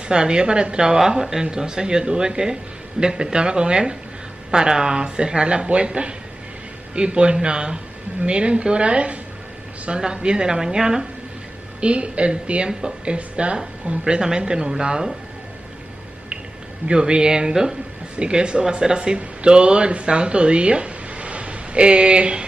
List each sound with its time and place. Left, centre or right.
0.1 s speech: right
0.9 s speech: centre
11.8 s speech: right
14.0 s speech: right
16.8 s speech: right
18.1 s speech: right